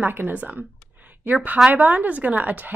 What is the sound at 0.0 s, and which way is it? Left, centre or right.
A woman's voice, right.